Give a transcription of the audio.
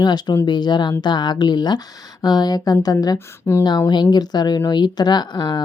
ಅಷ್ಟೊಂದು ಬೇಜಾರು ಅಂತ ಆಗಲಿಲ್ಲ. ಯಾಕಂತಂದ್ರೆ ನಾವು ಹೆಂಗಿರ್ತಾರೋ ಏನೋ ಈ ಥರ.